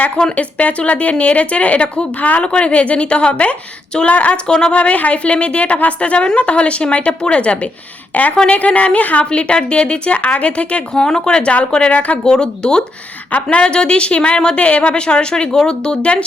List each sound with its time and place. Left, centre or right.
0.3 s a woman's voice: left
4.4 s a woman's voice: left
4.7 s a woman's voice: left
8.1 s a woman's voice: left
9.3 s a woman's voice: left
10.9 s a woman's voice: centre
13.3 s a woman's voice: left